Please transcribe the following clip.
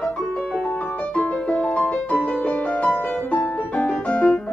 (no speech)